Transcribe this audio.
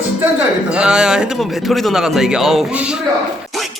진짜인 줄 알겠다. 야야, 핸드폰 배터리도 나간다 이게. 아우. 뭔 소리야?